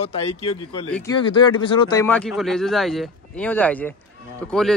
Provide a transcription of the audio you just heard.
होता इकियो की कॉलेज। इकियो की तो एडमिशन होता ही माँ की कॉलेज जाए जे, यूं जाए जे। तो कॉलेज।